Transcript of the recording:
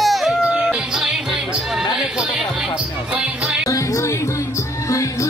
Ma'am एक photo करा दो साथ में।